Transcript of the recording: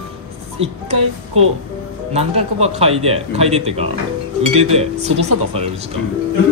一回こう何回かは嗅いで、嗅いでっていうか腕で外さ出される時間。